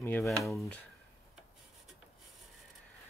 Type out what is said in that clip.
Me around.